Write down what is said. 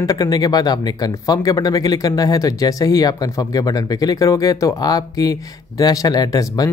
Enter करने के बाद आपने कंफर्म के बटन पे क्लिक करना है। तो जैसे ही आप कंफर्म के बटन पे क्लिक करोगे तो आपकी नेशनल एड्रेस बन।